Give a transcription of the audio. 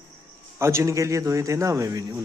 और जिनके लिए धोए थे ना हमें भी नहीं।